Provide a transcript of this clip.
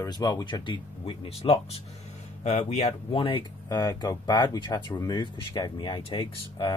As well, which I did witness lots. We had one egg go bad, which I had to remove because she gave me 8 eggs.